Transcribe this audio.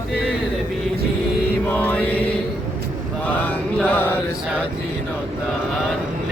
বিনিময়ে বাংলার স্বাধীনতা।